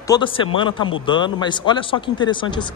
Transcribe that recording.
Toda semana tá mudando, mas olha só que interessante esse